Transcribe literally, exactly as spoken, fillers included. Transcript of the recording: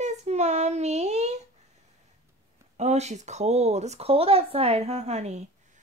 Mommy. Oh, she's cold. It's cold outside, huh, honey?